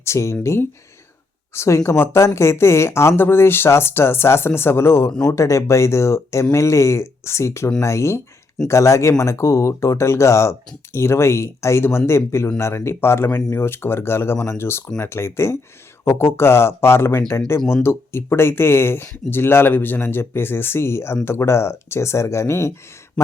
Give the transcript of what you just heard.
చేయండి. సో ఇంకా మొత్తానికైతే ఆంధ్రప్రదేశ్ రాష్ట్ర శాసనసభలో 175 ఎమ్మెల్యే సీట్లు ఉన్నాయి. ఇంకా అలాగే మనకు టోటల్గా 25 మంది ఎంపీలు ఉన్నారండి. పార్లమెంట్ నియోజకవర్గాలుగా మనం చూసుకున్నట్లయితే ఒక్కొక్క పార్లమెంట్ అంటే ముందు ఇప్పుడైతే జిల్లాల విభజన అని చెప్పేసి అంత కూడా చేశారు. కానీ.